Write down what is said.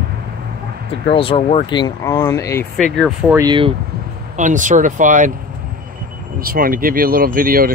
The girls are working on a figure for you, uncertified. I just wanted to give you a little video to